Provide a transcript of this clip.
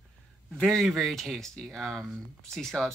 Very, very tasty. Sea scallops.